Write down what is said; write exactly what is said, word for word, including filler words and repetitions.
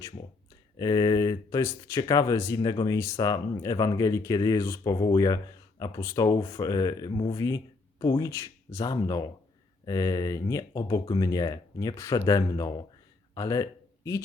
Mu. To jest ciekawe z innego miejsca Ewangelii, kiedy Jezus powołuje apostołów, mówi: pójdź za mną, nie obok mnie, nie przede mną, ale idź.